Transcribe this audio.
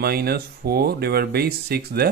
Minus 4 divided by 6 the.